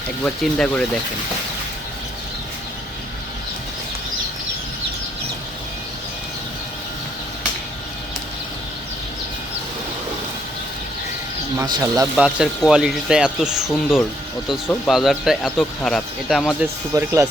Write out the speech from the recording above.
একবার চিন্তা করে দেখেন। মাশাআল্লাহ, বাচ্চার কোয়ালিটিটা এত সুন্দর, অথচ বাজারটা এত খারাপ। এটা আমাদের সুপার ক্লাস।